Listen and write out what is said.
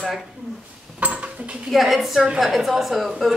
Back. Yeah, it's circa. It's also